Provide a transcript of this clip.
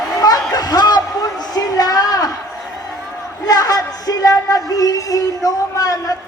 Maghapon sila! Lahat sila nagiinuman at